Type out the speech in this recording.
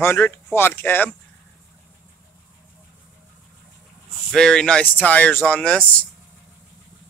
Quad cab. Very nice tires on this.